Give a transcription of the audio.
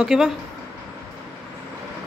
ஓகேவா?